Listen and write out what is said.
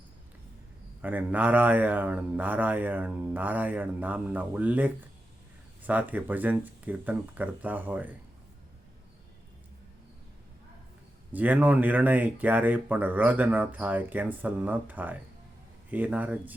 અને નારાયણ નારાયણ નારાયણ નામના ઉલ્લેખ સાથે ભજન કીર્તન કરતા હોય, જેનો નિર્ણય ક્યારેય પણ રદ ન થાય, કેન્સલ ન થાય, એ નારદજી.